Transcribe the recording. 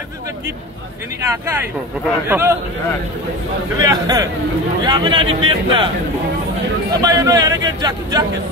This is to keep in the archive, you know? We having a debate now. Somebody you know you get jacket.